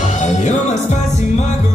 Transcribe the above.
You're my spicy.